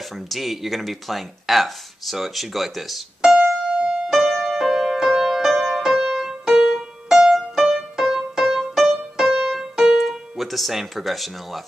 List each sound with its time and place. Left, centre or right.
0.3 s speech: centre
3.7 s music: right
4.1 s music: centre
8.9 s keyboard: centre